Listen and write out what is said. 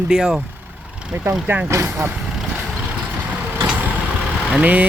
เดียว ไม่ต้องจ้างคนขับ อันนี้